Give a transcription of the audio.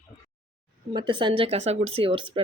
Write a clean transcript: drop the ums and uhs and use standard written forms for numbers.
ಮತ್ತು ಸಂಜೆ ಕಸ ಗುಡಿಸಿ ಒರೆಸ್ಬಿಡೋಣ.